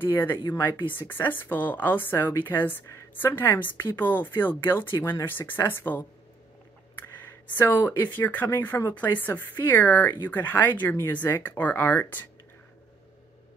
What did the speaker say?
That you might be successful also, because sometimes people feel guilty when they're successful. So if you're coming from a place of fear, you could hide your music or art.